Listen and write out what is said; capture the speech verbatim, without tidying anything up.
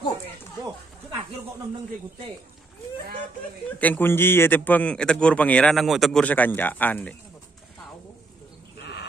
Keng kunci ya tepeng tegur pangeran nanguk tegur sekancaan deh.